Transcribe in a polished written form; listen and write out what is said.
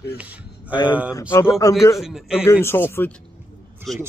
I'm going Salford. 3-2.